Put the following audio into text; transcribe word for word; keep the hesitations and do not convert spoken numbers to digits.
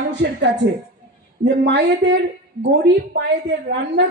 মানুষের কাছে যে মায়েদের, গরিব মায়েদের রান্না।